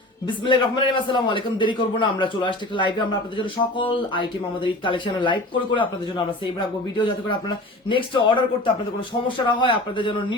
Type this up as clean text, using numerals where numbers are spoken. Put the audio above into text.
বিসমিল্লাহির রহমানির রহিম, আসসালামু আলাইকুম। দেরি করবো না, আমরা চলে আসছি একটা লাইভে। আমরা আপনাদের জন্য সকল আইটেম আমাদের ঈদ কালেকশনে লাইভ করে করে আপনাদের জন্য আমরা সেভ রাখবো ভিডিও, যাতে করে আপনারা নেক্সট অর্ডার করতে আপনাদের কোনো সমস্যা না হয়, আপনাদের জন্য।